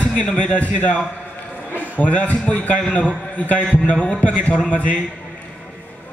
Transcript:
ꯅꯨꯃꯤꯠ ꯑꯁꯤꯗ ꯑꯣꯖꯥꯁꯤꯡꯕꯨ ꯏꯀꯥꯏ ꯈꯨꯝꯅꯕ ꯎꯠꯄꯒꯤ ꯊꯧꯔꯝ ꯑꯁꯤ꯫